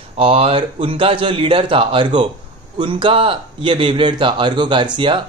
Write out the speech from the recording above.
और उनका जो लीडर था अर्गो, उनका ये बेब्लेड था अर्गो गार्सिया।